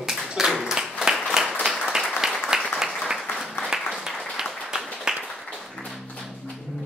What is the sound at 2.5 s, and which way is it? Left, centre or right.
Applause, centre.